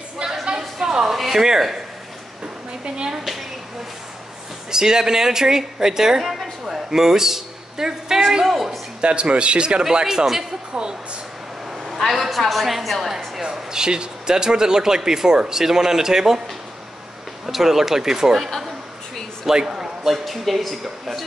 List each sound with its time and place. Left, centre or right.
0.6 s a sound: centre
1.1 s speech: centre
2.8 s speech: right
4.6 s speech: centre
8.5 s a sound: centre
9.0 s speech: right
12.0 s speech: centre
13.4 s speech: centre
17.5 s speech: centre
19.5 s a man's voice: centre
20.0 s speech: centre